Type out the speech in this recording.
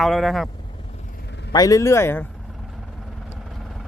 แล้วนะครับ ไปเรื่อยๆครับ